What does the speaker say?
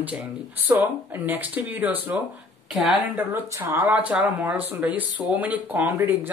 చేయండి. So next వీడియోస్లో క్యాలెండర్లో చాలా చాలా మోడల్స్ ఉంటాయి. So many competitive exams.